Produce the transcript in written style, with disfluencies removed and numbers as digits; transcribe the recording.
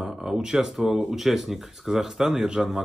Участвовал участник из Казахстана Ержан.